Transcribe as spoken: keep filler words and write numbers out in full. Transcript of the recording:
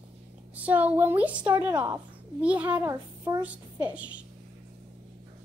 So when we started off, we had our first fish.